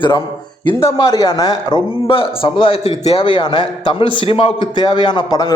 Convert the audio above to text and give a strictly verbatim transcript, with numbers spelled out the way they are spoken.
இந்த மாதிரியான ரொம்ப சமுதாயத்துக்கு தேவையான, தமிழ் சினிமாவுக்கு தேவையான படங்கள்.